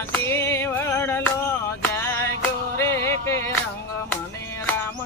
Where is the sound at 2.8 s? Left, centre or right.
Centre.